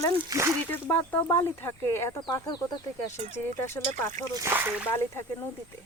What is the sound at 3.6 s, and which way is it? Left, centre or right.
Speech, left.